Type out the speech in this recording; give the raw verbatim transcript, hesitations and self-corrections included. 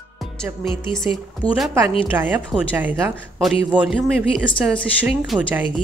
जब मेथी से पूरा पानी ड्राई अप हो जाएगा और ये वॉल्यूम में भी इस तरह से श्रिंक हो जाएगी।